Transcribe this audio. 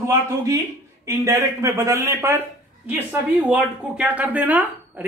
शुरुआत होगी इनडायरेक्ट में बदलने पर। ये सभी वर्ड को क्या कर देना?